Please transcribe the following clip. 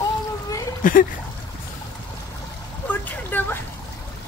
ओ mummy, बहुत ठंडा।